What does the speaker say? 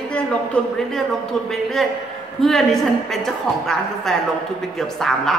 เรื่อยๆลงทุนไปเรื่อยๆลงทุนไปเรื่อยเพื่อนดิฉันเป็นเจ้าของร้านกาแฟลงทุนไปเกือบ3 ล้าน